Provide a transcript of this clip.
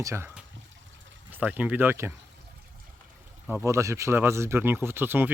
Z takim widokiem. A woda się przelewa ze zbiorników, to co mówiłem.